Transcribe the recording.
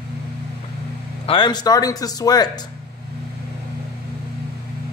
I am starting to sweat.